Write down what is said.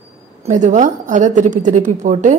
மெதுவாக அதை திருப்பி திருப்பி போட்டு.